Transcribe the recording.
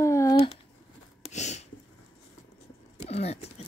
That's